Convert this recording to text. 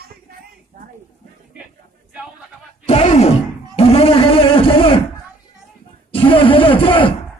Cari di mana kalian ya, cepat. Sudah, cepat, cepat.